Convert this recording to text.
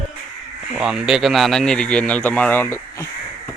വണ്ടിയൊക്കെ നനഞ്ഞിരിക്കും ഇന്നലത്തെ മഴ കൊണ്ട്.